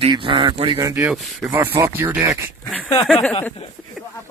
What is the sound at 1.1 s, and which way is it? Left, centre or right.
Speech, centre.